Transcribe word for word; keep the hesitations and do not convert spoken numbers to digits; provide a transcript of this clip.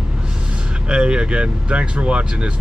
Hey, again, thanks for watching this.